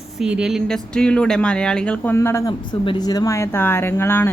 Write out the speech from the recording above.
Serial ഇൻഡസ്ട്രിയിലൂടെ മലയാളികൾക്ക് ഒന്നടങ്കം സുപരിചിതമായ താരങ്ങളാണ്.